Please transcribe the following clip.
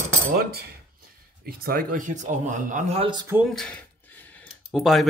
Und ich zeige euch jetzt auch mal einen Anhaltspunkt. Wobei,